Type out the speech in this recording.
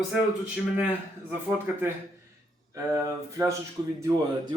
Просили тут ще мене зафоткати фляшечку від Dior.